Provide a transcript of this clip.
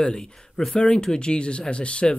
Referring to Jesus as a servant.